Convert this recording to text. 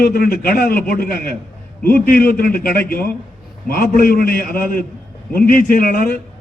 122 கடை அதில் போட்டிருக்காங்க. 122 கடைக்கும் மாப்பிள்ளையூரணி, அதாவது ஒன்றிய செயலாளர்